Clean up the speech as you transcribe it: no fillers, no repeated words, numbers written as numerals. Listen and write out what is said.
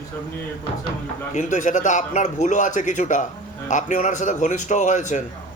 সব নিয়ে এ করছে আমাকে blackmail। কিন্তু সেটা তো আপনার ভুলও আছে কিছুটা, আপনি ওনার সাথে ঘনিষ্ঠও হয়েছেন।